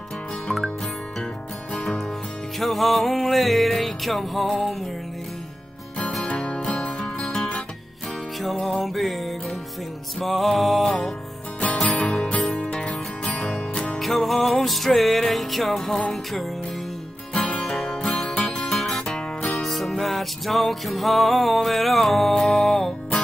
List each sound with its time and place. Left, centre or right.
1.7 s music: centre
2.6 s music: centre
6.2 s music: left
8.4 s music: centre
11.6 s music: left
13.9 s music: centre
17.3 s music: centre
17.6 s music: centre